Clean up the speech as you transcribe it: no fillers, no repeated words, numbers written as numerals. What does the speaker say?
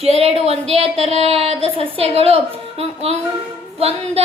ಎರಡು ಒಂದೇ ತರಹದ ಸಸ್ಯಗಳು. ಒಂದ.